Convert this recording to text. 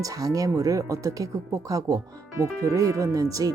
장애물을 어떻게 극복하고 목표를 이뤘는지.